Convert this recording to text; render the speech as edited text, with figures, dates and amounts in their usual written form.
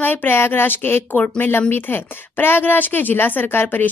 प्रयागराज के एक कोर्ट में लंबित है। प्रयागराज के जिला सरकार परिसर।